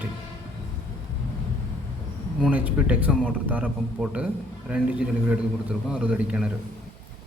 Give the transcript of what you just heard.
3 HP Texo motor தாரா pump போட்டு 2 inch delivery எடுத்து கொடுத்துருக்கோம். 60 அடி கிணறு.